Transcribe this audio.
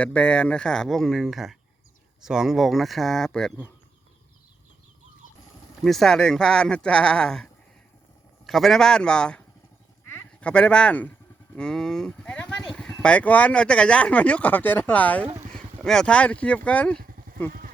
ดแบนด์นะคะวงหนึ่งค่ะ สองวงนะคะ เปิด มีซาเล้งผ่านนะจ้า เข้าไปในบ้านบ่ เข้าไปในบ้าน ไปแล้วมานี่ ไปก่อน เอาจักรยานมาอยู่ ขอบใจหลาย แม่ถ่ายคลิปก่อน